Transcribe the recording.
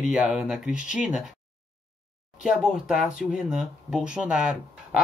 A Ana Cristina que abortasse o Renan Bolsonaro.